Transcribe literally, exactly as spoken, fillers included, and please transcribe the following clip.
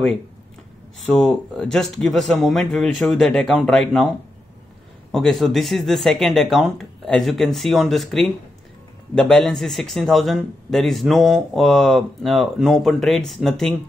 Away. So just give us a moment, we will show you that account right now. Okay, so this is the second account. As you can see on the screen, the balance is sixteen thousand. There is no uh, uh, no open trades, nothing.